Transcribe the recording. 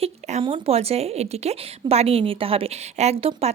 ঠিক এমন পর্যায়ে এটিকে বানিয়ে নিতে হবে। একদম।